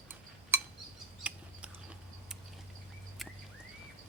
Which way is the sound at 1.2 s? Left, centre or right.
Centre.